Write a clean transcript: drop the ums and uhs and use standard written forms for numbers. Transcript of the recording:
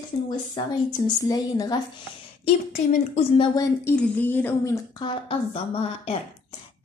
N wass-a yettmeslayen ɣef imqimen udmawan ilelliyen umi neqqar الضمائر.